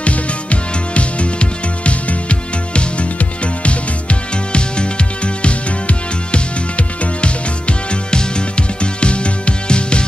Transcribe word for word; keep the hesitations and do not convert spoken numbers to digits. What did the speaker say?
(no speech)